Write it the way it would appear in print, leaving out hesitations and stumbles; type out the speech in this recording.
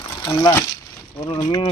சரிங்களா? ஒரு ஒரு மீன்.